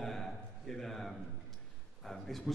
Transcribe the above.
Queda. És